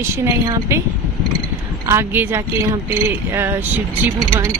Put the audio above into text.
है यहाँ पे, आगे जाके यहाँ पे शिवजी भगवान।